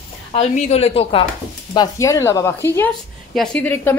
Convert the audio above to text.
Al Mido le toca vaciar el lavavajillas y así directamente.